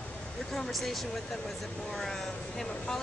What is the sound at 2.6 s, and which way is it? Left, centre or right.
Speech, centre.